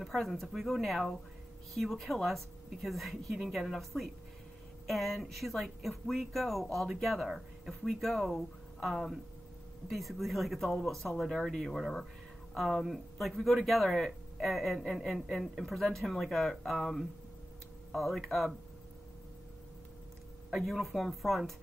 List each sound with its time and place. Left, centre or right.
0.0 s speech: centre
20.5 s speech: centre